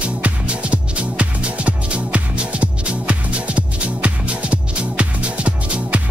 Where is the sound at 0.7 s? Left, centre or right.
Right.